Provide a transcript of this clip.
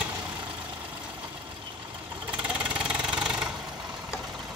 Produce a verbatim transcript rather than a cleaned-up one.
(no speech)